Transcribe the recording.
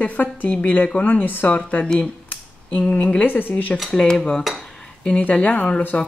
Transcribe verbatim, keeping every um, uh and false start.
Fattibile con ogni sorta di, in inglese si dice flavor, in italiano non lo so.